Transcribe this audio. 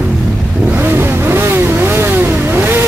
(no speech)